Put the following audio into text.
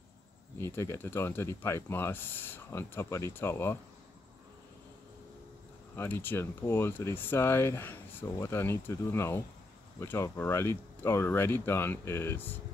Need to get it onto the pipe mast on top of the tower. Add the gin pole to the side. So what I need to do now, which I've already done, is